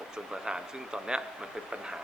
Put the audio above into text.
ชลประทาน ซึ่งตอนนี้มันเป็นปัญหา